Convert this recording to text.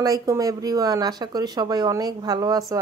আলাইকুম এভরিওয়ান, আশা করি সবাই অনেক ভালো আছো।